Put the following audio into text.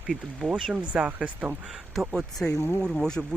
Під Божим захистом, то оцей мур може бути.